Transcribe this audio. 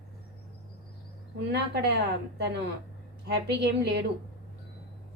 ఉన్నా అక్కడ తను హ్యాపీగా ఏం లేడు.